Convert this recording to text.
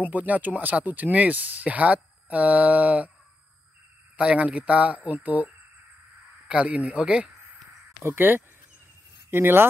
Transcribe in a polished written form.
Rumputnya cuma satu jenis. Lihat tayangan kita untuk kali ini. Oke. Inilah.